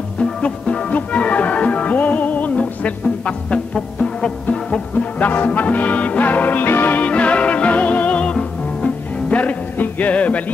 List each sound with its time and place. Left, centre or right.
0.2 s music: left
7.0 s music: left